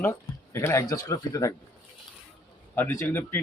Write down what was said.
এখানে অ্যাডজাস্ট করে ফিতে থাকবে। আর নিচে কিন্তু।